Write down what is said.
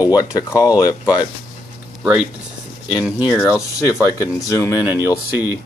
What to call it, but right in here, I'll see if I can zoom in and you'll see.